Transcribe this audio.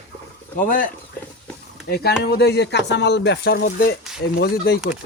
তবে এখানের মধ্যে এই যে কাঁচামাল ব্যবসার মধ্যে এই মজিদ ভাই করতে।